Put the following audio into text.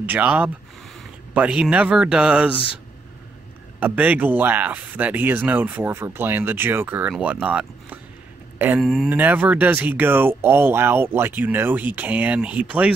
Job, but he never does a big laugh that he is known for playing the Joker and whatnot. And never does he go all out like you know he can. He plays